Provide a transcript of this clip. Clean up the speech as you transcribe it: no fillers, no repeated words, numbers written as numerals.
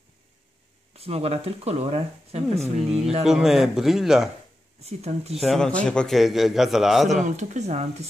Insomma, guardate il colore, sempre sul lilla. Come rosa. Brilla. Sì, tantissimo. Sembra c'è qualche gazza ladra. Sono molto pesanti.